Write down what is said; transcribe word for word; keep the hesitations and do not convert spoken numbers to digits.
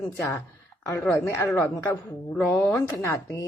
จะอร่อยไม่อร่อยมันก็หูร้อนขนาดนี้